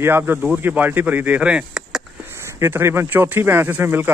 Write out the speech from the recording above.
ये आप जो दूध की बाल्टी भरी देख रहे हैं, ये तकरीबन चौथी भैंस इसमें मिल्क।